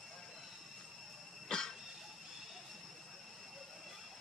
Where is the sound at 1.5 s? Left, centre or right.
Centre.